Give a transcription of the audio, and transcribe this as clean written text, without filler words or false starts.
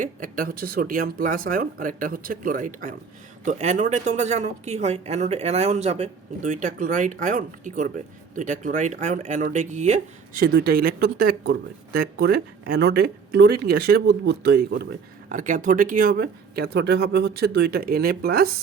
একটা হচ্ছে sodium plus ion আর একটা হচ্ছে ক্লোরাইড আয়ন। তো অ্যানোডে তোমরা জানো কি হয়, অ্যানোডে অ্যানায়ন যাবে, দুইটা ক্লোরাইড আয়ন কি করবে, দুইটা ক্লোরাইড আয়ন অ্যানোডে গিয়ে সে দুইটা ইলেকট্রন ত্যাগ করবে, ত্যাগ করে অ্যানোডে ক্লোরিন গ্যাসের বুদবুদ তৈরি করবে। আর ক্যাথোডে কি হবে, ক্যাথোডে হবে হচ্ছে দুইটা Na plus।